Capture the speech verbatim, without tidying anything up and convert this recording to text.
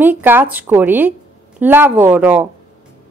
আমি কাজ করি, lavoro।